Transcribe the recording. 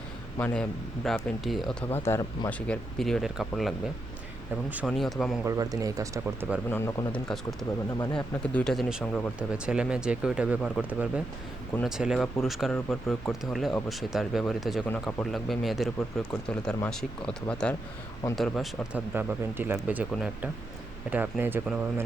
মানে bra panty অথবা তার মাসিকের পিরিয়ডের কাপড় লাগবে। এবং শনি অথবা মঙ্গলবার দিন এই কাজটা করতে পারবেন, অন্য কোনো দিন কাজ করতে পারবেন না। মানে আপনাকে দুইটা জিনিস সংগ্রহ করতে হবে। ছেলে মেয়ে যে কেউ এটা ব্যবহার করতে পারবে। কোনো ছেলে বা পুরুষ কারোর উপর প্রয়োগ করতে হলে অবশ্যই তার ব্যবহৃত যে কোনো কাপড় লাগবে। মেয়েদের উপর প্রয়োগ করতে হলে তার মাসিক অথবা তার অন্তর্বাস অর্থাৎ ব্রা বা পেন্টি লাগবে, যে কোনো একটা। এটা আপনি যে কোনোভাবে।